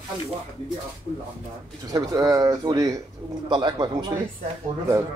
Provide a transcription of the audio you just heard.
محل واحد بيبيعها في كل عمان. انت بتحبي تقولي طلعك ما في مشكلة؟ طيب.